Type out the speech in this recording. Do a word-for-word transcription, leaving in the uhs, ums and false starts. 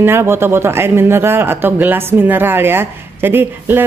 Botol-botol air mineral atau gelas mineral ya. Jadi